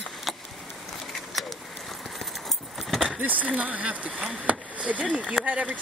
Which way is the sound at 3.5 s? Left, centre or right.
Right.